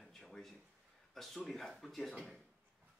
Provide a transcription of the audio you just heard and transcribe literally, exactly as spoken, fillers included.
很权威性，而苏尼派不接受那个。